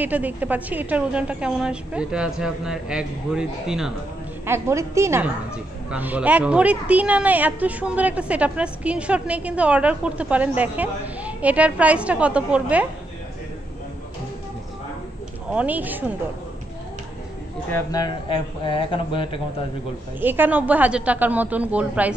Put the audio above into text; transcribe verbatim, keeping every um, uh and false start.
এটা দেখতে পাচ্ছি, এটার ওজনটা কেমন আসবে? এটা আছে আপনার এক ভরি তিন আনা। এক ভরি তিন আনা। জি, কান গলা এক ভরি তিন আনা, এত সুন্দর একটা সেট। আপনার স্ক্রিনশট নিয়ে কিন্তু অর্ডার করতে পারেন। দেখেন এটার প্রাইসটা কত পড়বে, অনেক সুন্দর। এটা আপনার একানব্বই হাজার টাকার মতো আসবে গোল্ড প্রাইস। একানব্বই হাজার টাকার মতন গোল্ড প্রাইস।